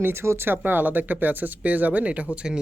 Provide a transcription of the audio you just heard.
নিচে হচ্ছে আপনার আলাদা একটা প্যাসেজ পেয়ে যাবেন, এটা হচ্ছে।